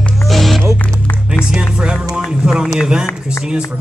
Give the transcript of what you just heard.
Thanks again for everyone who put on the event. Christina's for